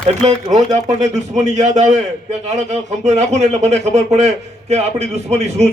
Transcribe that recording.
એટલે રોજ આપણને દુશ્મની યાદ આવે કે કાળો ખંભે નાખું ને એટલે મને ખબર પડે કે આપણી દુશ્મની શું.